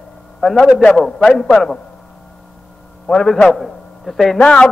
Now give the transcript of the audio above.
Another devil right in front of him. One of his helpers. To say, now